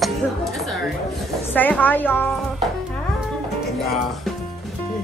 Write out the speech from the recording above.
That's all right. Say hi, y'all. Hi. Nah.